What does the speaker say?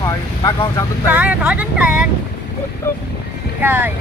Rồi ba con sao tính tiền? Rồi khỏi tính tiền. Rồi.